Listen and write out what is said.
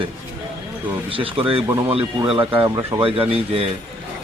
তো বিশেষ করে এই বনমালীপুর এলাকায় আমরা সবাই জানি যে